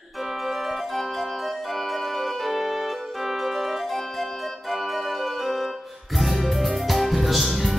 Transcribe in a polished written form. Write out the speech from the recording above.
Gdy pytasz mnie,